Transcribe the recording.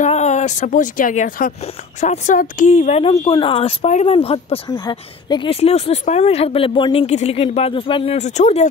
Suppose किया गया था। साथ साथ कि वैनम को ना स्पाइडरमैन बहुत पसंद है, लेकिन इसलिए उसने स्पाइडरमैन के साथ पहले बॉन्डिंग की थी, लेकिन बाद में स्पाइडरमैन उसे छोड़ दिया।